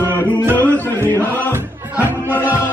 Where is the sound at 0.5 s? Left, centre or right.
Left.